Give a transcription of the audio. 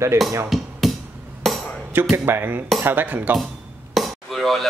Đã đều nhau. Chúc các bạn thao tác thành công. Vừa rồi là.